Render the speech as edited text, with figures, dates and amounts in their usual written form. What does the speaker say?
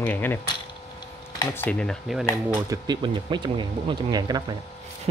Ngàn anh em. Nắp xịn này nè, nếu anh em mua trực tiếp bên Nhật mấy trăm ngàn, 400-500 ngàn cái nắp này.